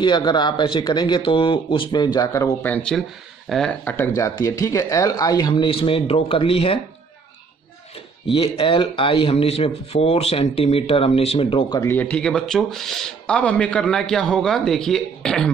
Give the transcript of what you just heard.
अगर आप ऐसे करेंगे तो उसमें जाकर वो पेंसिल अटक जाती है। ठीक है, LI हमने इसमें ड्रॉ कर ली है। ये LI हमने इसमें 4 सेंटीमीटर हमने इसमें ड्रॉ कर ली है। ठीक है बच्चों, अब हमें करना क्या होगा, देखिए।